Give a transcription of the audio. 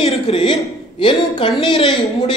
இருக்கிறீர், என் கண்ணீரை உம்முடைய